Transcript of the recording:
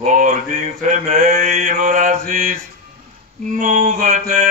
Vorbind femeilor a zis: nu vă